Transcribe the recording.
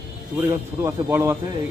সুপারি গাছ ছোটো আছে, বড় আছে।